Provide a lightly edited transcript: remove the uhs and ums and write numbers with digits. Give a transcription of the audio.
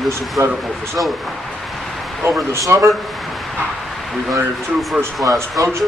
This incredible facility. Over the summer, we hired two first-class coaches.